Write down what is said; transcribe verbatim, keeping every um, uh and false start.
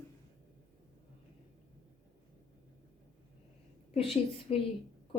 Пишіть свої.